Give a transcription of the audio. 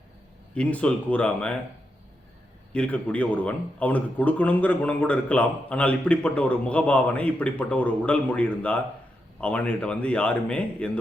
இன்சொல் கூறாமல் இருக்கக்கூடிய ஒருவன், அவனுக்கு கொடுக்கணுங்கிற குணம் கூட இருக்கலாம். ஆனால் இப்படிப்பட்ட ஒரு முகபாவனை, இப்படிப்பட்ட ஒரு உடல் மொழி இருந்தால் அவன்கிட்ட வந்து யாருமே எந்த